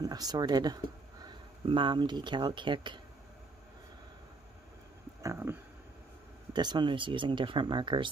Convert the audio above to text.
Assorted mom decal kick. This one was using different markers.